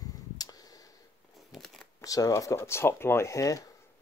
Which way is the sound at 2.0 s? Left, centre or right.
Left.